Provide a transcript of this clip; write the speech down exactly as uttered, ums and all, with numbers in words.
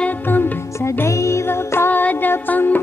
सदैव पादपङ्कजं।